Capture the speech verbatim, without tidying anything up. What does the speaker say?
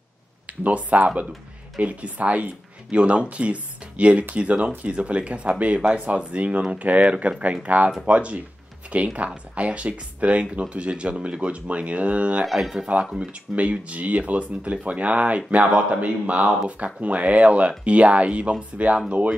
No sábado, ele quis sair e eu não quis. E ele quis, eu não quis. Eu falei, quer saber? Vai sozinho, eu não quero, quero ficar em casa, pode ir. Fiquei em casa. Aí achei que estranho que no outro dia ele já não me ligou de manhã. Aí ele foi falar comigo, tipo, meio-dia. Falou assim no telefone, ai, minha avó tá meio mal, vou ficar com ela. E aí vamos se ver à noite.